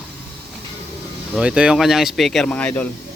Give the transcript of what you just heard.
So ito yung kanyang speaker, mga idol.